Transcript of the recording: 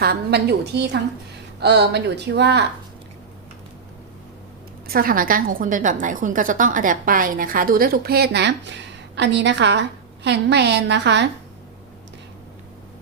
มันอยู่ที่ว่า สถานการณ์ของคุณเป็นแบบไหนคุณก็จะต้อง adapt ไปนะคะ ดูได้ทุกเพศนะ อันนี้นะคะ Hanged Man นะคะ